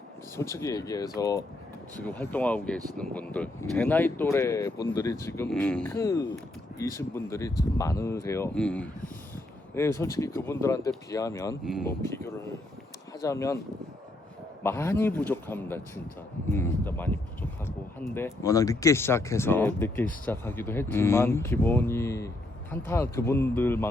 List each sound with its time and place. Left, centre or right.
0.3 s speech: centre
11.6 s speech: centre
11.9 s speech: centre
14.6 s speech: centre
18.1 s speech: centre